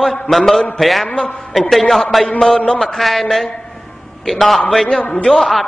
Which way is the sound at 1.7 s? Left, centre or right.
Centre.